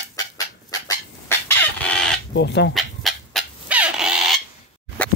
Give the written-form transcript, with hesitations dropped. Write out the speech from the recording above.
Portão.